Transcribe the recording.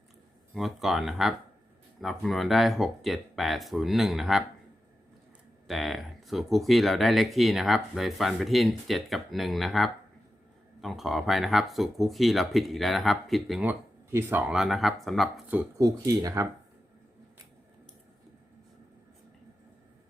งวดก่อนนะครับ เราคำนวณได้ 67801 นะครับ แต่สูตรคู่คี่เราได้เลขคี่นะครับ เลยฟันไปที่ 7 กับ 1 นะครับ ต้องขออภัยนะครับ สูตรคู่คี่เราผิดอีกแล้วนะครับ ผิดเป็นงวดที่ 2 แล้วนะครับสำหรับสูตรคู่คี่นะครับ